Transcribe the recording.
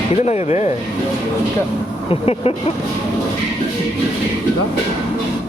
இது என்னங்க இது?